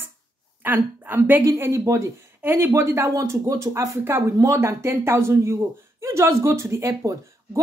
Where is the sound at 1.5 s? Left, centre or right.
Right.